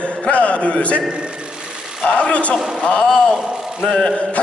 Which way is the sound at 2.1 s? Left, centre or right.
Left.